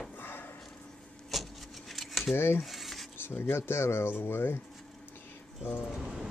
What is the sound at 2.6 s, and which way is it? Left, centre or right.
Rub, centre.